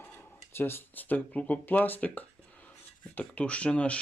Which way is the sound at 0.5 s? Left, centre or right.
Left.